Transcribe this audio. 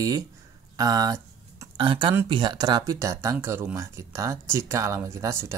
Akan pihak terapi datang ke rumah kita jika alamat kita sudah.